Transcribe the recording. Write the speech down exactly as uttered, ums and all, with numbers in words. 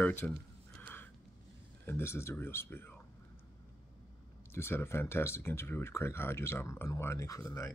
Ayrton, and this is The Real Spiel. Just had a fantastic interview with Craig Hodges. I'm unwinding for the night.